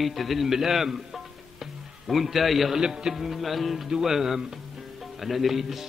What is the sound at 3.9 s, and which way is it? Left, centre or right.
Speech, centre.